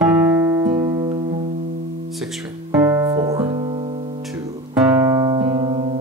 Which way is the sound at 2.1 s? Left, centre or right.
Centre.